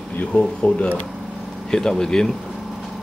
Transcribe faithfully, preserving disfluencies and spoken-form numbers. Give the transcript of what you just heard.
You hold, hold the head up again.